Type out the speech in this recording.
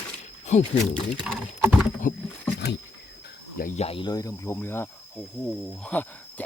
โอ้โห ใหญ่ๆเลยท่านผู้ชมเนี่ยฮะโอ้โห